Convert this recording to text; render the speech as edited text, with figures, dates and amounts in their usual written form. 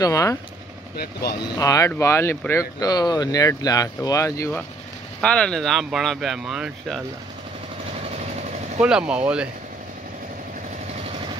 ہاں، ہارڈ بال نی پریکٹس، نیٹ لا کے، واہ جی واہ۔ سارا نظام بنا پیا ماشاءاللہ۔ کھلا ماحول ہے۔